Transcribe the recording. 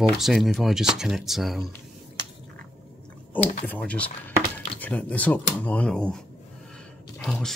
Volts in. If I just connect, if I just connect this up with my little power.